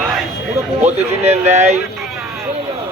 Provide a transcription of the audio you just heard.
প্রতিদিনের ন্যায়।